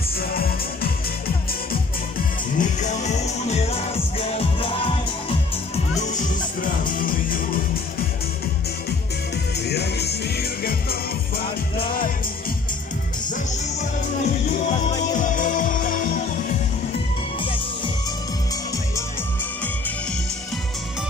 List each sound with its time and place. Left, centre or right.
2.6 s music: left
5.9 s music: left
9.7 s music: left
14.9 s music: left